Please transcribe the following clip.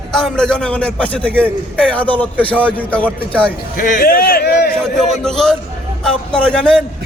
আমরা জনগণের পাশে থেকে এই আদালতকে সহযোগিতা করতে চাই। সাথী বন্ধুগণ, আপনারা জানেন।